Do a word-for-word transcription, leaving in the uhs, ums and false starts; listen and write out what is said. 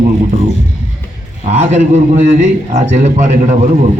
కోరుకుంటారు. ఆఖరి కోరుకునేది ఆ చెల్లెపాడు వెంకటప్పలు కోరుకుంటారు.